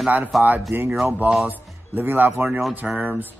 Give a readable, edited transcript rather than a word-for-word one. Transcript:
9 to 5, being your own boss, living life on your own terms.